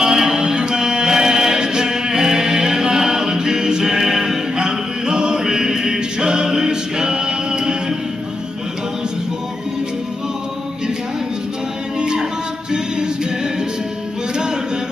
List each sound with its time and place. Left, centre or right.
0.0 s music: centre
4.6 s a capella: right
12.0 s music: right